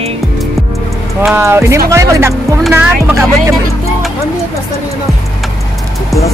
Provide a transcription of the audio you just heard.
Wow, hindi mo kami magdakpo na kung makabot kami.